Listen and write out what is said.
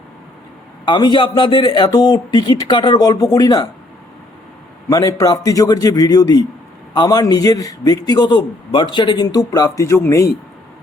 আমি যে আপনাদের এত টিকিট কাটার গল্প করি না, মানে প্রাপ্তিযোগের যে ভিডিও দিই, আমার নিজের ব্যক্তিগত বার্থ চার্টে কিন্তু প্রাপ্তিযোগ নেই।